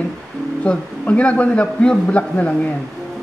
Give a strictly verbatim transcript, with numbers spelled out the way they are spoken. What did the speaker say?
So, ang ginagawa nila, pure black na lang yan.